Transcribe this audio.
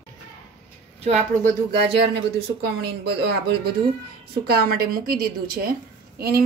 જો આપણું બધું ગાજર ને બધું સુકવણી આ બધું સુકાવા માટે મૂકી દીધું છે. એની.